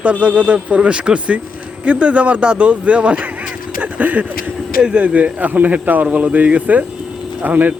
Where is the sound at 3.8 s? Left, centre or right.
Right.